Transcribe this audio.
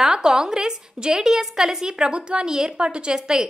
Congress, JDS కలిసి ప్రభుత్వాన్ని ఏర్పాటు చేస్తే.